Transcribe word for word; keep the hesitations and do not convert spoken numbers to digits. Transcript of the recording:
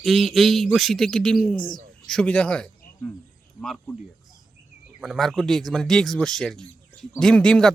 এই এই বড়শিতে কি ডিম সুবিধা হয়? হুম, মার্কো ডিএক্স। মানে মার্কো ডিএক্স, মানে ডিএক্স বড়শি আর কি। ডিম ডিম।